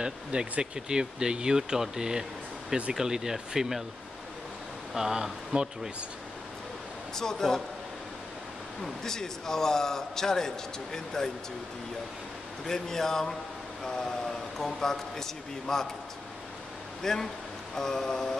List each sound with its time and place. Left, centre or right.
0.0 s speech: right
4.9 s speech: centre
7.2 s a man's voice: centre
8.8 s a man's voice: centre
12.6 s a man's voice: centre
17.0 s a man's voice: centre